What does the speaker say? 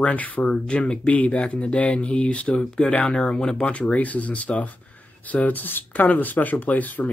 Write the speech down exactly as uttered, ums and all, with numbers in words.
Wrench for Jim McBee back in the day, and he used to go down there and win a bunch of races and stuff. So it's just kind of a special place for me.